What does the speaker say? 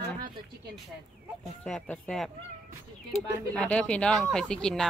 ตาแซ่บ ตาแซ่บ มาเด้อพี่น้อง ใผสิกินนำ